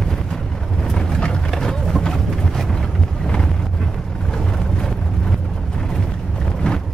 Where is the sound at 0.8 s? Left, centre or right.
Centre.